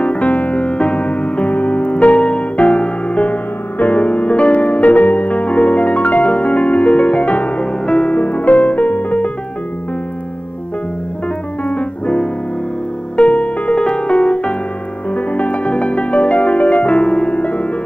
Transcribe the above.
(no speech)